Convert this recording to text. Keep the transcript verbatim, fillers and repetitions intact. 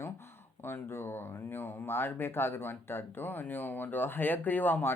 ಒಂದು ನೀವು ಮಾಡಬೇಕಾಗಿರುವಂಥದ್ದು, ನೀವು ಒಂದು ಹಯಗ್ರೀವ.